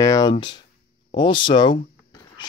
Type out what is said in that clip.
And also,